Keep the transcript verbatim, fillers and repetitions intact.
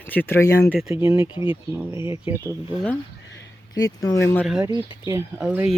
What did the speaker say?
Ці троянди тоді не квітнули, як я тут була. Квітнули маргаритки, але